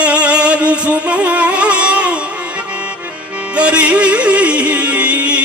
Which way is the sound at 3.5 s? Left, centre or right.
Centre.